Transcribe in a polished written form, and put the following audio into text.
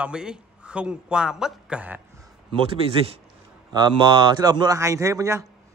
Mỹ không qua bất kể một thiết bị gì. Mà chất âm nó đã hay thế nhá.